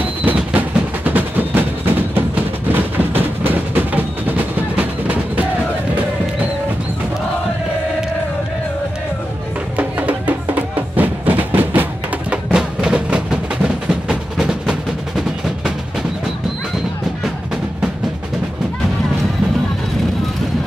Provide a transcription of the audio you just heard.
(no speech)